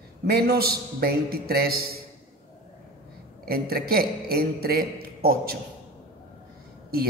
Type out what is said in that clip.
Menos 23, ¿entre qué? Entre 8. Y